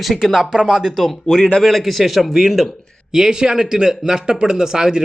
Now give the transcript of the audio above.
പ്രതീക്ഷിക്കുന്ന അപ്രമാദിത്വം ഒരിടവേളയ്ക്ക് ശേഷം വീണ്ടും ഏഷ്യാനെറ്റിന് നഷ്ടപ്പെടുന്ന സാഹചര്യം.